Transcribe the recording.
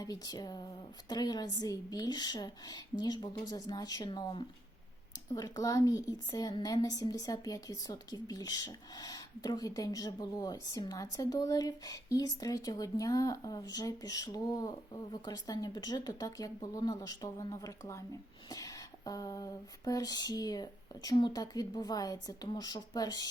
Навіть в три рази більше, ніж було зазначено в рекламі, і це не на 75% більше. Другий день вже було 17 доларів, і з третього дня вже пішло використання бюджету так, як було налаштовано в рекламі. Чому так відбувається? Тому що в перші